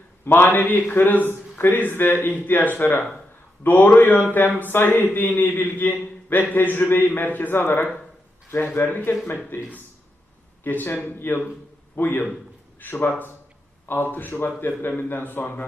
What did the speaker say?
Manevi kriz ve ihtiyaçlara doğru yöntem, sahih dini bilgi ve tecrübeyi merkeze alarak rehberlik etmekteyiz. Geçen yıl, bu yıl Şubat, 6 Şubat depreminden sonra.